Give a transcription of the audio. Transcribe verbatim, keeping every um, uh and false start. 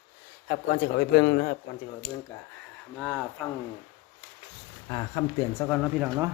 ครับก่อนจะเข้าไปเบิ่งนะครับก่อนจะเข้าไปเบิ่งก็ มาฟัง อ่าคำเตือนซะก่อนเนาะพี่น้องเนาะ